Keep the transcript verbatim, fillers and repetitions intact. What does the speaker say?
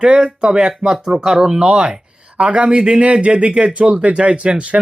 তবে একমাত্র কারণ নয়। আগামী দিনে যেদিকে চলতে চাইছেন।